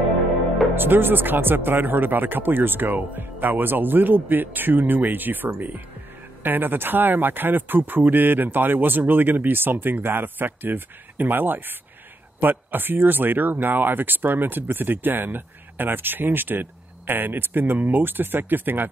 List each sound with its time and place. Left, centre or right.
0.7 s speech: right